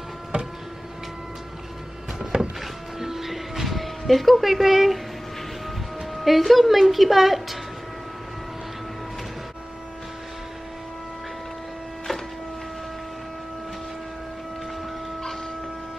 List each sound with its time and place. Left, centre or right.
0.3 s a sound: right
2.3 s music: right
3.0 s music: centre
6.1 s a woman's voice: centre